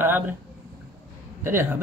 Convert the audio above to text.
Abre. Pera aí, abre.